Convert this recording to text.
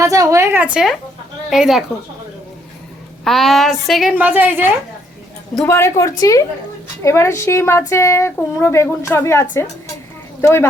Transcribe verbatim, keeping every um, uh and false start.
ভাজা হয়ে গেছে, এই দেখো। আর সেকেন্ড ভাজা এই যে দুবারে করছি। এবারে শিম আছে, কুমড়ো, বেগুন সবই আছে। তো ওই।